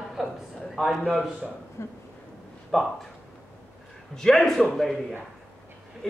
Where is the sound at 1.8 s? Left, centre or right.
Left.